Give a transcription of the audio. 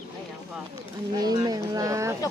อันนี้แมงลัก